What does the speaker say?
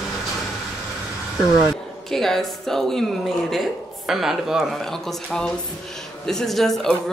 Run. Okay guys, so we made it. I'm Mandeville at my uncle's house. This is just a